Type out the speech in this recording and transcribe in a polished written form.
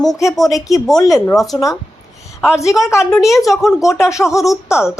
মুখে পড়ে কি বললেন রচনা? আরজিকর কাণ্ড নিয়ে যখন গোটা শহর উত্তাল,